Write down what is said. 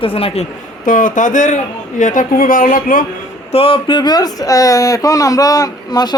নাকি, তো তাদের ইয়েটা খুবই ভালো লাগলো। তো প্রিভিয়াস এখন আমরা।